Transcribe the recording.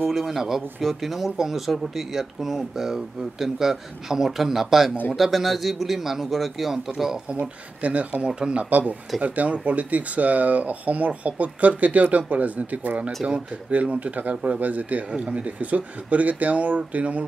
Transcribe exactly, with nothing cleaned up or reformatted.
বুলি মই নাভাবোঁ, কিয় তৃণমূল কংগ্ৰেছৰ প্ৰতি ইয়াত কোনো তেনেকুৱা সমৰ্থন নাপায়। মমতা বেনাৰ্জী বুলি মানুহগৰাকীয়ে অন্ততঃ অসমত তেনে সমৰ্থন নাপাব আৰু তেওঁৰ পলিটিক্স অসমৰ সপক্ষত কেতিয়াও তেওঁ ৰাজনীতি কৰা নাই। তেওঁ ৰেল মন্ত্ৰী থকাৰ পৰা বা যেতিয়া আমি দেখিছোঁ, গতিকে তেওঁৰ তৃণমূল।